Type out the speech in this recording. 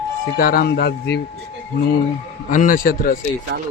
સીતારામદાસજીનું અન્ન ક્ષેત્ર છે એ ચાલુ.